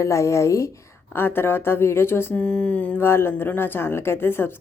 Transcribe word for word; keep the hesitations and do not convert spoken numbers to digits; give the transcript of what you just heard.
అయ్యాయి. ఆ తర్వాత వీడియో చూసిన వాళ్ళందరూ నా ఛానల్కి అయితే సబ్స్క్రైబ్.